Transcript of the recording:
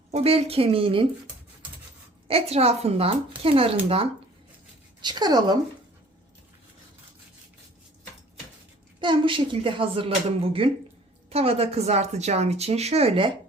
O bel kemiğinin etrafından, kenarından çıkaralım. Ben bu şekilde hazırladım bugün. Tavada kızartacağım için şöyle.